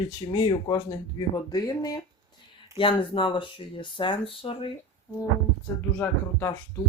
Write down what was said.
Мію кожних 2 години. Я не знала, що є сенсори. Це дуже крута штука.